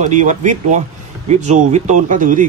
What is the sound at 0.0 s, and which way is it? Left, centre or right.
Speech, right.